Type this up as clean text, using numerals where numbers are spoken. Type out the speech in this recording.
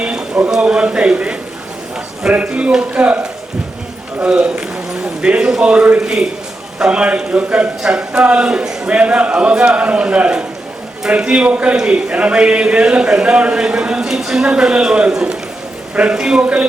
ఒక వంతు అయితే, ప్రతి ఒక్క దేశ పౌరుడికి తమ యొక్క చట్టాలు మీద అవగాహన ఉండాలి. ప్రతి ఒక్కరికి, 85 ఏళ్ల పెద్దవాడి దగ్గర నుంచి చిన్న పిల్లల వరకు ప్రతి ఒక్కరికి.